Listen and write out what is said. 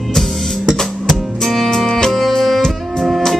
(no speech)